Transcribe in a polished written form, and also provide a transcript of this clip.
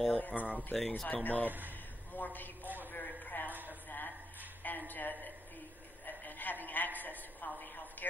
On things come up. More people, we're very proud of that, and having access to quality health care.